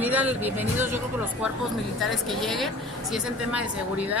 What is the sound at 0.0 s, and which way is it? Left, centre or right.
Speech, centre.